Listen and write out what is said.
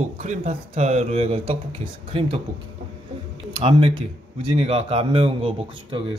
크림 파스타로 해가지고 떡볶이 했어. 크림 떡볶이. 안 맵게. 우진이가 아까 안 매운 거 먹고 싶다고 해서.